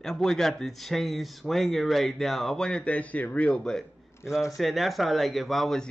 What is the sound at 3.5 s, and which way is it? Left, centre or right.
Speech, centre.